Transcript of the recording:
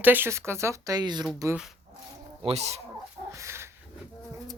Те, що сказав, те і зробив. Ось.